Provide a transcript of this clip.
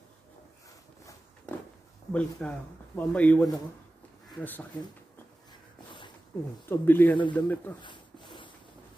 Balik na ako. Baka maiwan ako. Nasakyan. Ito, bilihan ng damit. Oh.